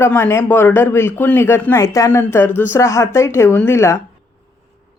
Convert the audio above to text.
प्रमाणे बॉर्डर बिलकुल निघत नाही. त्यानंतर दुसरा हातही ठेवून दिला.